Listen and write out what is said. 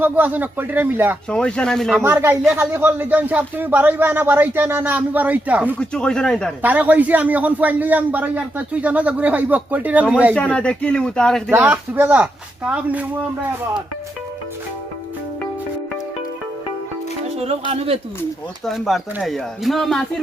কগু আছে, নকলটিরে মিলা। সমস্যা নাই, মিলাই। আমার গাইলে খালি কর লিটন সাব, তুমি বারইবা না বারইতা না, না আমি বারইতাম। তুমি কিচ্ছু কইছো না তারে? তারে কইছি আমি এখন ফুয়াইন লই আমি বারই আর তুই জানো যে ঘুরে পাইব, অক্কলটিরে লইয়া সমস্যা নাই, দেখিলিমু তার একদিন। যা, সুবে যা। কাপ নিমু আমরা এবার। এ সৌরভ, কানো বে তুই? ও তো আমি বাড়তো না ইয়ার। ইনো মাছির।